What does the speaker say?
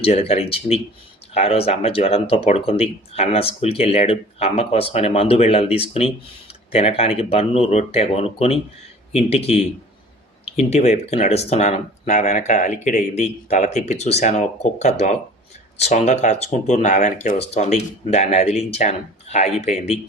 జలకరించింది. ఆ రోజు అమ్మ జ్వరంతో పడుకుంది. అన్న స్కూల్కి వెళ్ళాడు. అమ్మ కోసమని మందు బిళ్ళలు తీసుకుని తినటానికి బన్ను రొట్టె కొనుక్కొని ఇంటి వైపుకి నడుస్తున్నాను. నా వెనక అలికిడైంది. తల తిప్పి చూశాను. ఒక కుక్క చొంగ కార్చుకుంటూ నా వెనకే వస్తోంది. దాన్ని అదిలించాను. ఆగిపోయింది.